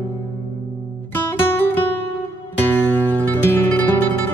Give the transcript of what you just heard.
(no speech)